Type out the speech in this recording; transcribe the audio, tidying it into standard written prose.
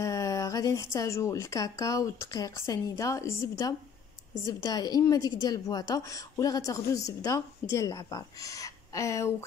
غادي نحتاجو الكاكاو، الدقيق، سنيده، الزبدة يا اما ديك ديال البواطه ولا غتاخذوا الزبدة ديال العبار.